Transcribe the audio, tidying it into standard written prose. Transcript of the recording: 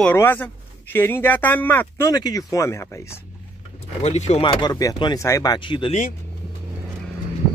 Saborosa. Cheirinho dela tá me matando aqui de fome, rapaz. Eu vou ali filmar agora o Bertone sair batido ali.